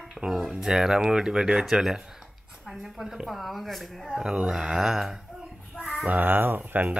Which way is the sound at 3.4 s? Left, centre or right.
Centre.